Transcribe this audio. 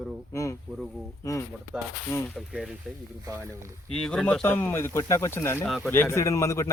పురుగు, ముడత మొత్తం క్లియరెన్స్ అయ్యి ఇగురు బాగానే ఉంది. ఈ ఇగురు మొత్తం ఇది కొట్టినాక వచ్చిందండి? కొట్టినాక. వేప సీడ్ మందు కొట్టినాక.